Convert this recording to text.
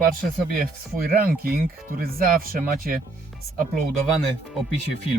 Patrzę sobie w swój ranking, który zawsze macie zuploadowany w opisie filmu.